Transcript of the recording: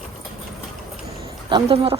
Там, де ми.